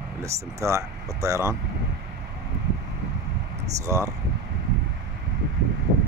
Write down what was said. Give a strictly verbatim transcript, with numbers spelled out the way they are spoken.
الاستمتاع بالطيران صغار.